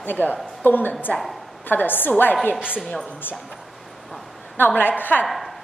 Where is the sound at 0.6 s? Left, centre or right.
Left.